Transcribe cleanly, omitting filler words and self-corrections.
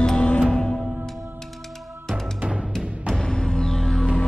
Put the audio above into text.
(no speech)